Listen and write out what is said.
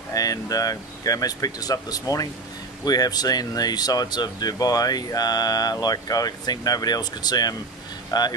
And Gomez picked us up this morning. We have seen the sights of Dubai like I think nobody else could see them.